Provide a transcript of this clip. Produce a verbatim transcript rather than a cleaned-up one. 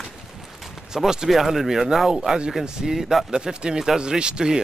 Supposed to be a hundred meters. Now, as you can see, that the fifty meters reached to here.